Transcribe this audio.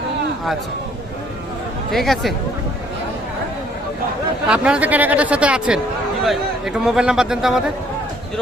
আচ্ছা, ঠিক আছে। আপনারা তো কেনাকাটার সাথে আছেন, একটু মোবাইল নাম্বার দেন তো আমাদের।